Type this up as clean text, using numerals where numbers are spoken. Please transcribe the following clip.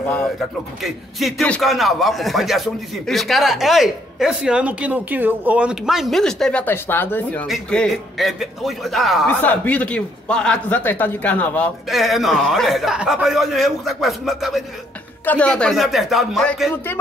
É, tá tranquilo, porque se tem um carnaval, compadre, é um desemprego. Os caras, ei, esse ano o ano que mais menos teve atestado, esse ano. Porque e sabido que os atestados de carnaval. É, não, é verdade. Rapaz, olha, eu tá com essa. Cadê o atestado? Atestado, mas porque não tem.